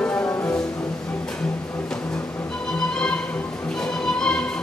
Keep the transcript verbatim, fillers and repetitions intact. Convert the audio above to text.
(no speech)